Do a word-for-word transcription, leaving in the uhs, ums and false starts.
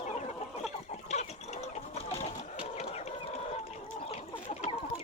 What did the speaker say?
(no speech)